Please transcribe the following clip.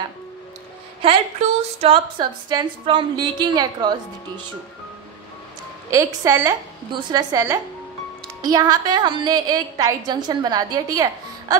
Help to stop substance from leaking across the tissue. एक cell है, दूसरा cell है, यहाँ पे हमने एक टाइट जंक्शन बना दिया, ठीक है। अब